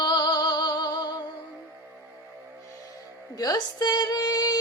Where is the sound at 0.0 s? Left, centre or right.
Left.